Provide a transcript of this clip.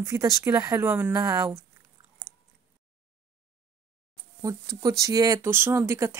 في تشكيلة حلوة منها اوي، والكوتشيات والشنط دي كانت.